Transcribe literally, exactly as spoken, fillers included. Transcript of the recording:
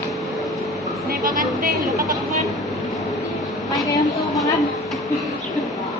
Di ba kante, lupa ka man. May kayon to mga.